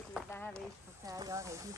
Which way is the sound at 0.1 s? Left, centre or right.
Centre.